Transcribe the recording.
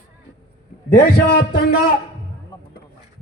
దేశవ్యాప్తంగా.